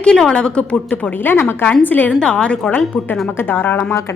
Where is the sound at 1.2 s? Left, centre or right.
Left.